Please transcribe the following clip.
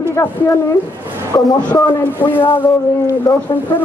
Obligaciones como son el cuidado de los enfermos.